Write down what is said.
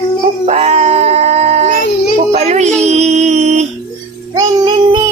Pupa! Pupa Luli!